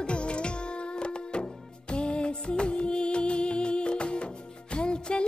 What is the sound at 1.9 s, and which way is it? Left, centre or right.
Music, left.